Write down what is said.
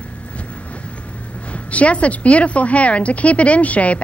She has such beautiful hair, and to keep it in shape,